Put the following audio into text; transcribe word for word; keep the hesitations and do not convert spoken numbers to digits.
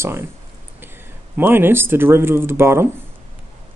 Sign. Minus the derivative of the bottom.